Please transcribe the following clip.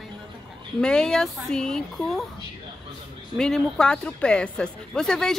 65, mínimo 4 peças. Você vende